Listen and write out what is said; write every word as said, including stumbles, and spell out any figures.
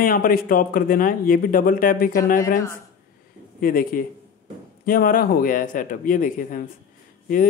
यहाँ पर स्टॉप कर देना है, ये भी डबल टैप ही करना है फ्रेंड्स। ये देखिए ये हमारा हो गया है सेटअप। ये देखिए फ्रेंड्स, ये।